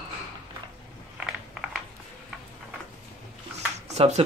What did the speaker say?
सबसे।